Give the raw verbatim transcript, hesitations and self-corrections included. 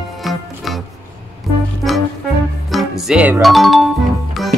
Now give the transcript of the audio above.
Zebra.